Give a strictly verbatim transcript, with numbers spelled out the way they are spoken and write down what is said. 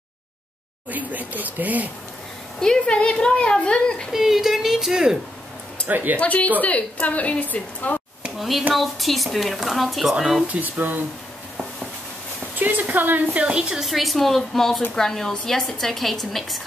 We read this bit. You've read it, but I haven't. You don't need to. Right, yeah. What do you need to do? Tell me what you need to do. Oh. We'll need an old teaspoon. Have we got an old teaspoon? Got an old teaspoon. Choose a colour and fill each of the three smaller moulds with granules. Yes, it's okay to mix